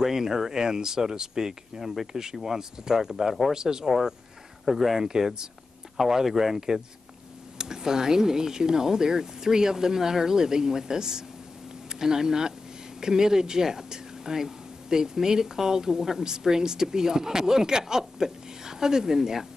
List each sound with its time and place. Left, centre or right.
0.0 s speech: centre